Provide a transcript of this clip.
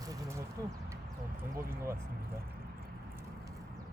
해주는 것도 방법인 것 같습니다.